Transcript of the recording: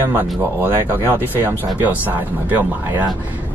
問過我咧，究竟我啲菲林相喺邊度曬同埋邊度買啦？